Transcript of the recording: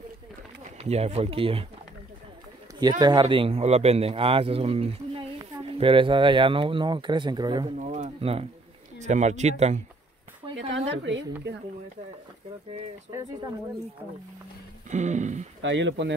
Ya fue el Kia. Y este jardín, ¿o las venden? Ah, esas son... Pero esas de allá no crecen, creo yo. No, se marchitan. ¿Qué tal del frío? Pero sí está bonito. Ahí lo ponen.